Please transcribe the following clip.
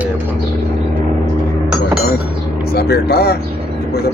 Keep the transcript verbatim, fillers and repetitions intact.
É o controle. Bom, então, se apertar, depois.